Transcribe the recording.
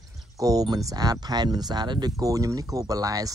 គោមិនស្អាតផែនមិនស្អាតទេដូចគោខ្ញុំនេះគោបន្លែ។